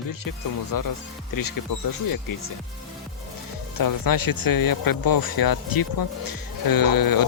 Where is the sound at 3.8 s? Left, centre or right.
Left.